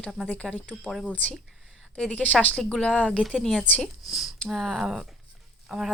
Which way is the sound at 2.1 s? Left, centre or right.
Left.